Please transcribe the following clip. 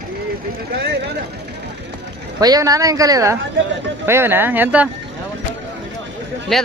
పోయావు నాన్న ఇంకా లేదా? పోయావునా? ఎంత? లేదా?